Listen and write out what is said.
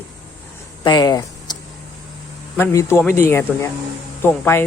แต่ มันมีตัวไม่ดีไงตัวเนี้ยส่งไป